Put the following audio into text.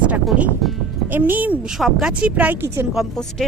করি। এমনি সব গাছই প্রায় কিচেন কম্পোস্টের।